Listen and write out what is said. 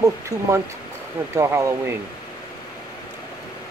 Almost 2 months until Halloween.